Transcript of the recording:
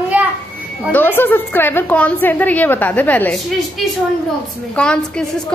200 subscriber कौन से हैं तेरे, ये बता दे पहले। सृष्टि सोन ब्लॉग्स में। कौन किस किसको?